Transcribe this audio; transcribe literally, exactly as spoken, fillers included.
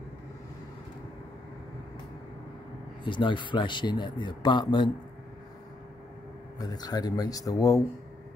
There's no flashing at the abutment where the cladding meets the wall.